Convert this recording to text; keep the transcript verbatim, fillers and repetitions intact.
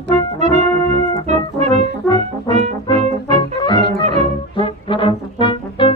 (no speech)